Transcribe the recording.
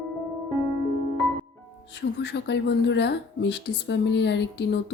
শুভ সকাল বন্ধুরা, মিষ্টিস ফ্যামিলির আরেকটি নতুন।